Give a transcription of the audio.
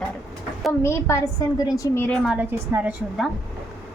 So మీ person గురించి మీరేం ఆలోచిస్తున్నారో చూద్దాం.